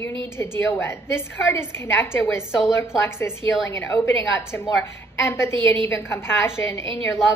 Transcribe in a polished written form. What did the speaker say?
You need to deal with. This card is connected with solar plexus healing and opening up to more empathy and even compassion in your love.